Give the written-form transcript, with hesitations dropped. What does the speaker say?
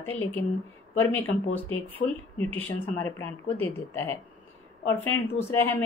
है, लेकिन vermi compost एक फुल न्यूट्रिशंस हमारे प्लांट को दे देता है। और फ्रेंड्स दूसरा है, मैं